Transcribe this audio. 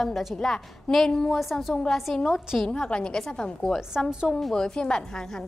Đó chính là nên mua Samsung Galaxy Note 9 hoặc là những cái sản phẩm của Samsung với phiên bản hàng Hàn.